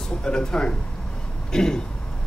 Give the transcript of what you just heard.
At a time.